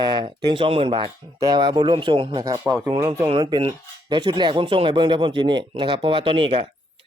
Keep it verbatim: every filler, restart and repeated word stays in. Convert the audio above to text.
ถึงสองหมื่นบาท แต่ว่าบ่รวมส่งนะครับเป่าส่งรวมส่งนั้นเป็นเดี๋ยวชุดแรกผมส่งให้เบิ่งเดี๋ยวผมจีนี่นะครับเพราะว่าตอนนี้ก็